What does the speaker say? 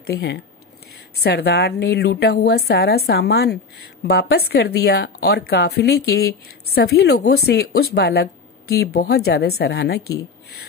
हैं। सरदार ने लूटा हुआ सारा सामान वापस कर दिया और काफिले के सभी लोगों से उस बालक की बहुत ज्यादा सराहना की।